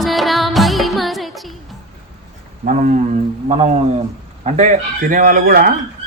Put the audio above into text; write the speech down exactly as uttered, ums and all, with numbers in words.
రామై మరచి. మనం మనం అంటే తినేవాళ్ళు కూడా.